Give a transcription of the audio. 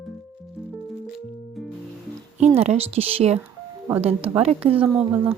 І нарешті ще один товар, який замовила.